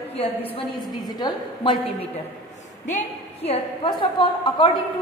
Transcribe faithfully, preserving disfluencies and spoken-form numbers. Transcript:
Here this one is digital multimeter. Then here first of all, according to